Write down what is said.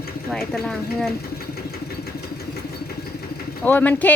ไว้ตารางเฮือน โอ้ยมันเค